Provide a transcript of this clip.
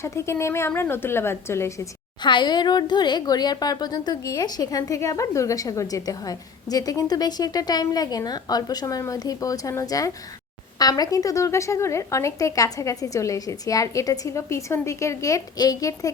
থেকে নেমে আমরা নথুল্লাবাদ চলে এসেছি। হাইওয়ে রোড ধরে গড়িয়ারপাড় পর্যন্ত গিয়ে সেখান থেকে আবার দুর্গাসাগর যেতে হয়। যেতে কিন্তু বেশি একটা টাইম লাগে না, অল্প সময়ের মধ্যেই পৌঁছানো যায়। আমরা কিন্তু দুর্গাসাগরের অনেকটাই কাছাকাছি চলে এসেছি। আর এটা ছিল পিছন দিকের গেট। এই গেট থেকে।